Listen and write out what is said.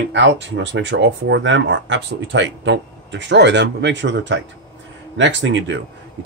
Out, you must make sure all four of them are absolutely tight. Don't destroy them, but make sure they're tight. Next thing you do, you